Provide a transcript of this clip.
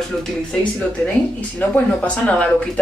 Lo utilicéis si lo tenéis, y si no, pues no pasa nada, lo quitáis.